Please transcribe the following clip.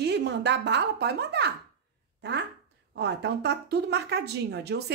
Mandar bala, pode mandar, tá? Ó, então tá tudo marcadinho, ó, de 1